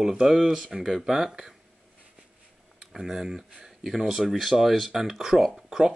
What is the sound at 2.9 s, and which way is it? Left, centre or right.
Speech, centre.